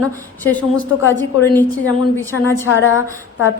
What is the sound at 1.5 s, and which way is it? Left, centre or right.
Speech, centre.